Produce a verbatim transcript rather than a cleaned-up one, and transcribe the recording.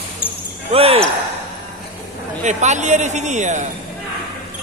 Woi. Eh, Pali ada sini ya.